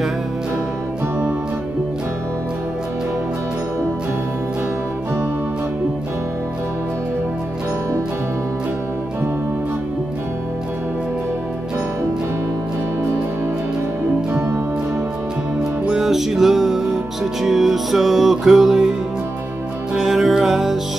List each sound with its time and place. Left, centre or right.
14.3 s music: right
16.0 s music: centre